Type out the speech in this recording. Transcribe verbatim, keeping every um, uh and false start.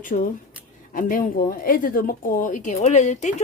고추 안 매운 거 애들도 먹고 이게 원래 땡초.